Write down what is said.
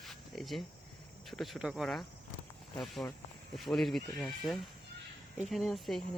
এই যে ছোট ছোট করা, তারপর এই ফলির ভিতরে আছে, এখানে আছে, এখানে।